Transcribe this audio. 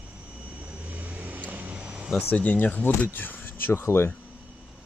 На сидіннях будуть чохли.